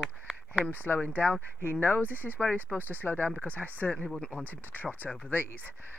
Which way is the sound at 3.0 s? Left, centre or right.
Left.